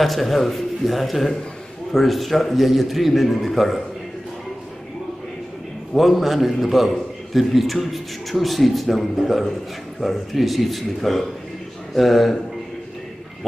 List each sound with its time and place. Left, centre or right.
0.0 s a man's voice: centre
5.9 s a man's voice: centre